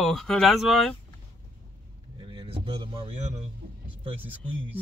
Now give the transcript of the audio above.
Oh, that's why. And then his brother Mariano is freshly squeezed.